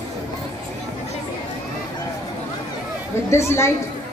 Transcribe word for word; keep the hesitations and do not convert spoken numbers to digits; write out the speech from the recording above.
With this light.